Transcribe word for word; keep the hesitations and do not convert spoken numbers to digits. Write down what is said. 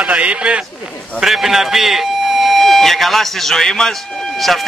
Τα είπε, πρέπει να πει για καλά στη ζωή μας. Σε